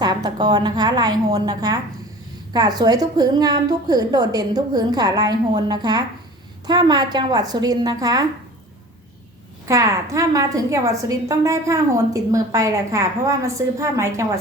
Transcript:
สามตะกอนนะคะ ลายโฮนนะคะ ค่ะสวยทุกผืนงามทุกผืนโดดเด่นทุกผืนค่ะลายโฮนนะคะ ถ้ามาจังหวัดสุรินทร์นะคะ ค่ะ ถ้ามาถึงจังหวัดสุรินทร์ต้องได้ผ้าโฮนติดมือไปแหละค่ะ เพราะว่ามาซื้อผ้าไหมจังหวัด